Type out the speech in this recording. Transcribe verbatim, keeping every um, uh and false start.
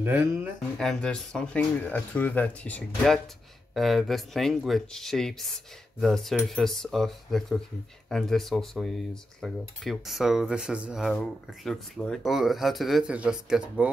In. And there's something, a tool that you should get, uh, this thing which shapes the surface of the cookie, and this also you use it like that, peel. So this is how it looks like. Oh, how to do it is just get a bowl.